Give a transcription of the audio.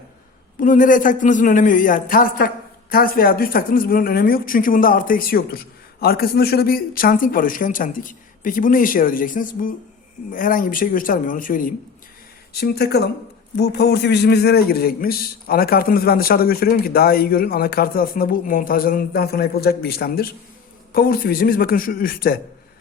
Bunu nereye taktığınızın önemi yok. Yani ters veya düz taktığınız bunun önemi yok. Çünkü bunda artı eksi yoktur. Arkasında şöyle bir çentik var, üçgen çentik. Peki bu ne işe yarıyor diyeceksiniz. Bu herhangi bir şey göstermiyor, onu söyleyeyim. Şimdi takalım. Bu power switch'imiz nereye girecekmiş? Anakartımızı ben dışarıda gösteriyorum ki daha iyi görün. Anakartı aslında bu montajlandıktan sonra yapılacak bir işlemdir. Power switch'imiz bakın şu üstte.